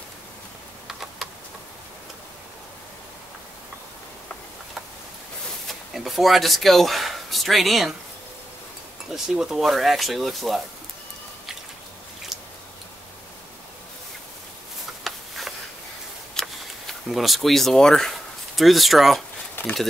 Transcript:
And before I just go straight in, let's see what the water actually looks like. I'm going to squeeze the water through the straw into the